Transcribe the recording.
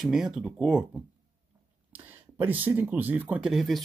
Do corpo, parecido inclusive com aquele revestimento.